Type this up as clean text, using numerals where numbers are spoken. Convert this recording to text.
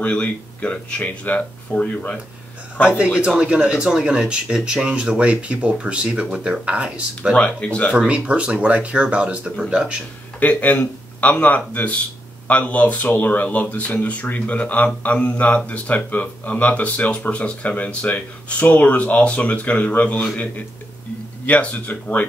Really going to change that for you, right? I think it's only going to change the way people perceive it with their eyes. But right, exactly. For me personally, what I care about is the production. And I'm not this. I love solar. I love this industry, but I'm not this type of. I'm not the salesperson that's come in and say solar is awesome. It's going to revolute. Yes, it's a great